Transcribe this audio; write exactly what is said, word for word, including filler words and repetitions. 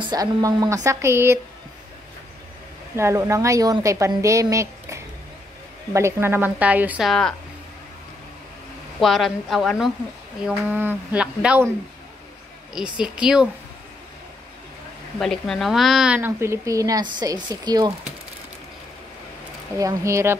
Sa anumang mga sakit. Lalo na ngayon kay pandemic. Balik na naman tayo sa quarantine, o ano, yung lockdown. E C Q. Balik na naman ang Pilipinas sa E C Q. Kaya ang hirap.